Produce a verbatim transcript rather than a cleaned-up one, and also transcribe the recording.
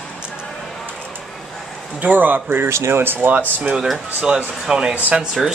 The door operator's new, it's a lot smoother. Still has the Kone sensors.